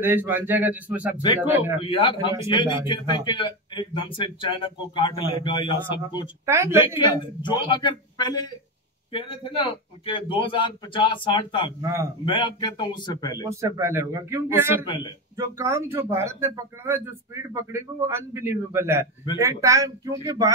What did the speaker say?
देश बन जाएगा जिसमें सबसे देखो यार, हम ये नहीं कहते कि एकदम से चाइना को काट लेगा या सब कुछ, लेकिन जो अगर पहले कह रहे थे ना कि 2050-60 तक, मैं अब कहता हूँ उससे पहले, उससे पहले होगा, क्योंकि उससे पहले जो काम जो भारत ने पकड़ा है, जो स्पीड पकड़ी वो अनबिलीवेबल है एक टाइम, क्योंकि।